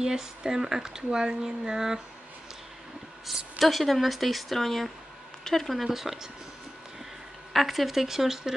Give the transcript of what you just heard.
Jestem aktualnie na 117 stronie Czerwonego Słońca. Akcja w tej książce